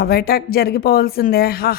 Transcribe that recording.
Attack జరిగిపోవాల్సిందే.